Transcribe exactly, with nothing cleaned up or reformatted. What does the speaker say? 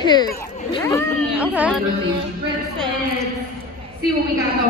Okay. See what we got going.